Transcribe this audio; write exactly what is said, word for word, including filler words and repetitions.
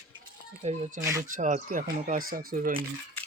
এটাই হচ্ছে আমাদের ছাদ, এখনও কাজ সাকসেস হয়নি।